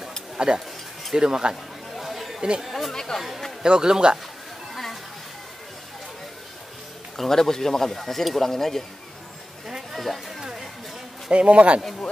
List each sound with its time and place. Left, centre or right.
0.4 s speech: right
1.1 s speech: right
2.0 s chatter: centre
2.6 s speech: centre
2.9 s speech: centre
3.2 s speech: centre
3.6 s speech: right
7.2 s speech: centre
9.9 s speech: centre
11.2 s speech: right